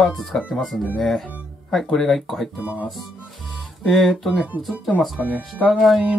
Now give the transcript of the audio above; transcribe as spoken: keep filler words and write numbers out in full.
パーツ使ってますんでね。はい、これがいっこ入ってます。えーっとね、映ってますかね。下がイン